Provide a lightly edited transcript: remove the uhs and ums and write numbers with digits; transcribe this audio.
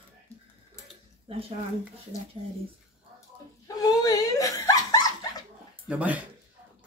Lashawn, should I try this? I'm moving. Nobody.